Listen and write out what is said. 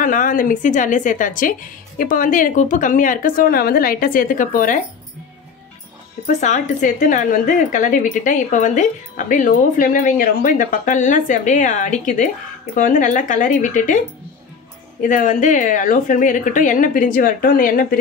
நான் அந்த மிக்சி ஜார்லேயே சேர்த்தாச்சு. இப்போ வந்து எனக்கு உப்பு கம்மியாக இருக்குது. ஸோ நான் வந்து லைட்டாக சேர்த்துக்க போகிறேன். இப்போ சால்ட்டு சேர்த்து நான் வந்து கிளறி விட்டுட்டேன். இப்போ வந்து அப்படியே லோ ஃப்ளேமில் வைங்க, ரொம்ப இந்த பக்கம்லாம் அப்படியே அடிக்குது. இப்போ வந்து நல்லா கிளறி விட்டுட்டு இதை வந்து லோ ஃப்ளேம்லேயே இருக்கட்டும். எண்ணெய் பிரிஞ்சு வரட்டும். இந்த எண்ணெய்